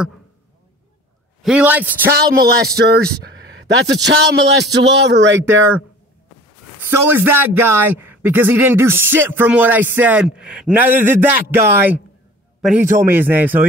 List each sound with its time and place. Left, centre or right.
1.4 s a man's voice: centre
2.3 s a man's voice: right
5.5 s a man's voice: centre